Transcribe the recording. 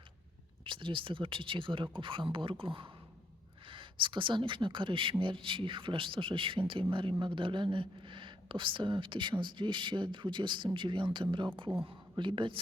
1943 roku w Hamburgu. Skazanych na karę śmierci w klasztorze świętej Marii Magdaleny powstałym w 1229 roku w Lübecku.